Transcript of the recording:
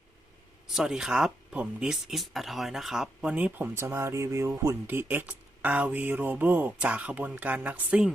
สวัสดีครับ ผม This is a Toy นะครับ วันนี้ผมจะมารีวิวหุ่น DX RV Robo จากขบวนการนักซิ่ง